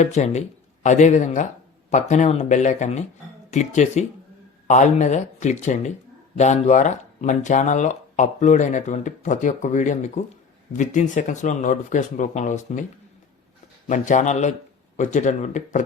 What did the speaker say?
చేయండి. అదేవిధంగా పక్కనే ఉన్న బెల్ ఐకాన్ని క్లిక్ చేసి ఆల్ మీద క్లిక్ చేయండి. దాని ద్వారా మన ఛానల్లో అప్లోడ్ అయినటువంటి ప్రతి ఒక్క వీడియో మీకు విత్ ఇన్ సెకండ్స్లో నోటిఫికేషన్ రూపంలో వస్తుంది. మన ఛానల్లో వచ్చేటటువంటి ప్రతి